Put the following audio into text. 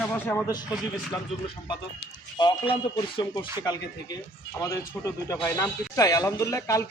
পাশাপাশি আমাদের সজীব ইসলাম যুগ্ম সম্পাদক অক্লান্ত পরিশ্রম করছে কালকে থেকে। আমাদের ছোট দুইটা ভাই, নাম কি তাই আলহামদুলিল্লাহ কালকে।